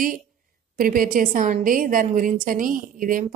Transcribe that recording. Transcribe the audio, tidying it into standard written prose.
Prepare చేసామండి. దాని గురించి అని ఇదేం.